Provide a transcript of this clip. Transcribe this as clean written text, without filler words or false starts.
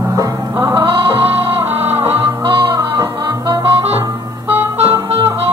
(no speech)